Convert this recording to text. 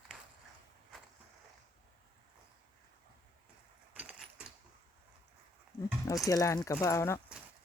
เอาเทียลานกับบ่เอาเนาะ